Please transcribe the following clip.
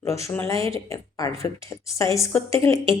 রসমালাইয়ের perfect size করতে গেলে এর